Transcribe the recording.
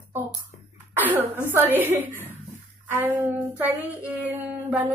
Oh, I'm sorry. I'm training in Banu.